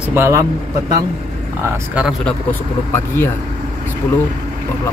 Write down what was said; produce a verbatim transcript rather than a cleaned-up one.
Semalam petang, ah, sekarang sudah pukul sepuluh pagi ya, sepuluh empat puluh.